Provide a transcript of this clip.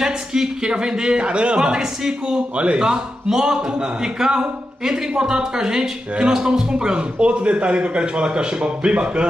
Jet ski que queira vender, Caramba! Quadriciclo, olha tá? Moto e carro, entre em contato com a gente que nós estamos comprando. Outro detalhe que eu quero te falar que eu achei bem bacana.